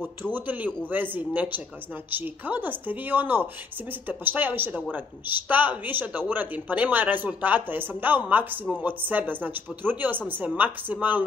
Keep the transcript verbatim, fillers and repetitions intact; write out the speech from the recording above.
Potrudili u vezi nečega, znači kao da ste vi ono, si mislite pa šta ja više da uradim, šta više da uradim, pa nema rezultata, ja sam dao maksimum od sebe, znači potrudio sam se maksimalno.